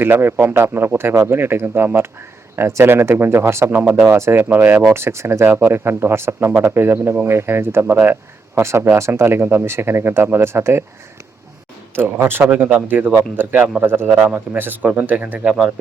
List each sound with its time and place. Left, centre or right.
0.0 s speech: right
8.5 s speech: right
11.9 s speech: right
12.5 s speech: centre
14.1 s a man's voice: centre
14.3 s speech: right
15.4 s a man's voice: centre